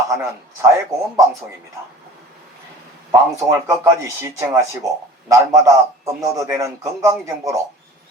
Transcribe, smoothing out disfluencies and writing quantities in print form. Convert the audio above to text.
하는 사회공헌 방송입니다. 방송을 끝까지 시청하시고 날마다 업로드되는 건강정보로